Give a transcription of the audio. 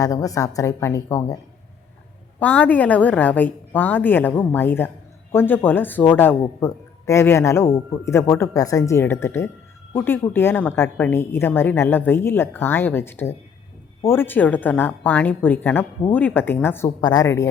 அதுவங்க subscribe பண்ணிக்கோங்க. பாதி அளவு ரவை, பாதி அளவு மைதா, கொஞ்சம் போல் சோடா உப்பு, தேவையான அளவு உப்பு, இதை போட்டு பிசைஞ்சு எடுத்துட்டு குட்டி குட்டியாக நம்ம கட் பண்ணி இதை மாதிரி நல்லா வெயிலில் காய வச்சுட்டு பொரித்து எடுத்தோன்னா பானிபூரிக்கான பூரி பார்த்திங்கன்னா சூப்பராக ரெடி.